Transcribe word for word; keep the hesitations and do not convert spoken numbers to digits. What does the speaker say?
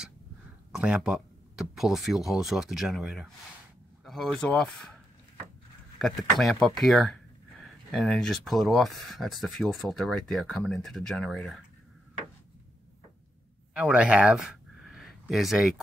Clamp up to pull the fuel hose off the generator. The hose off, got the clamp up here, and then you just pull it off. That's the fuel filter right there coming into the generator. Now what I have is a